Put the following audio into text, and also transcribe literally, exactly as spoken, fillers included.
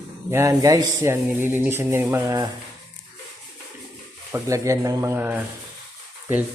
Yan guys, yan, nililinisan niya yung mga paglagyan ng mga filter.